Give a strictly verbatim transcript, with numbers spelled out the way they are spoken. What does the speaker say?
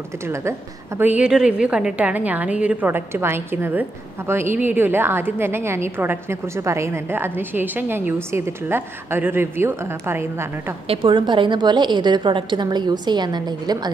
കൊടുത്തിട്ടുള്ളത്. അപ്പോൾ ഈ ഒരു റിവ്യൂ കണ്ടിട്ടാണ് ഞാൻ ഈ ഒരു പ്രോഡക്റ്റ് വാങ്ങിക്കുന്നത്. അപ്പോൾ ഈ വീഡിയോയിൽ ആദ്യം തന്നെ ഞാൻ ഈ പ്രോഡക്റ്റിനെ കുറിച്ച് പറയുന്നുണ്ട്. അതിനുശേഷം ഞാൻ യൂസ് ചെയ്തിട്ടുള്ള ഒരു റിവ്യൂ പറയുന്നതാണ് കേട്ടോ. എപ്പോഴും പറയുന്ന പോലെ ഏതൊരു പ്രോഡക്റ്റ് നമ്മൾ യൂസ് ചെയ്യാന്നുണ്ടെങ്കിലും.